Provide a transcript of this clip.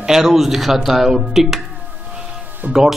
Arrows दिखाता है और टिक डॉट्स।